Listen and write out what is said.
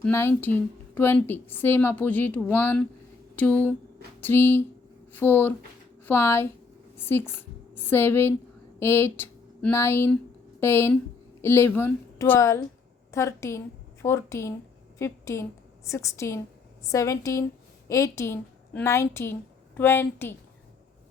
19, 20. Same opposite. 1, 2, 3, 4, 5, 6, 7, 8, 9, 10, 11, 12, 13, 14, 15, 16, 17, 18, 19, 20.